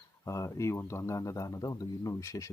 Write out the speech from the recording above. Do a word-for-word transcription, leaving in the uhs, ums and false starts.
ಈ ಒಂದು ಅಂಗಾಂಗ ದಾನದ ಒಂದು ಇನ್ನೂ ವಿಶೇಷತೆ.